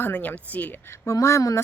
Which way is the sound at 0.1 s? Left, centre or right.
Left.